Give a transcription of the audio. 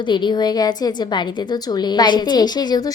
দেরি হয়ে গেছে যে বাড়িতে তো চলে বাড়িতে এসে যেহেতু।